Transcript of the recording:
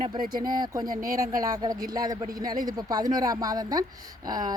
பிரச்சனை கொஞ்சம் நேரங்களாக இல்லாதபடியினால இது இப்போ 11ஆம் மாதம் தான்.